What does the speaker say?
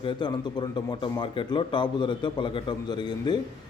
అయితే అనంతపురం టమోటా మార్కెట్లో టాప్ ధర అయితే పలకటం జరిగింది.